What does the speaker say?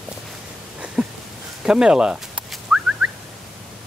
Camilla.